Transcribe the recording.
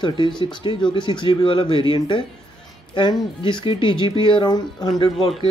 3060, जो कि 6 GB वाला वेरिएंट है एंड जिसकी TGP around 100 watt के।